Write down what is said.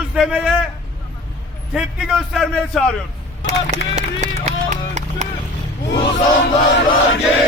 Demeye, tepki göstermeye çağırıyoruz. Geri alınsın. Bu zamlarla.